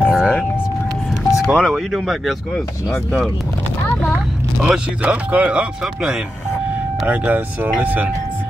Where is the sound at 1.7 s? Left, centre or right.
Centre.